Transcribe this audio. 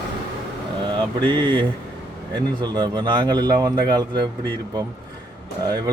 அப்படி என்னன்னு சொல்கிறேன், இப்போ நாங்கள் எல்லாம் வந்த காலத்தில் எப்படி இருப்போம்.